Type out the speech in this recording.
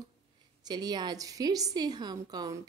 चलिए आज फिर से हम काउंट।